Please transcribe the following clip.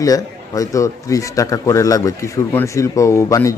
হয়তো 30 টাকা করে লাগবে। কিশোরগঞ্জ শিল্প ও বাণিজ্য।